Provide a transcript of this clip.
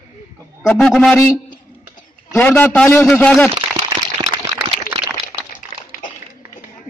कब्बू कुमारी, जोरदार तालियों से स्वागत।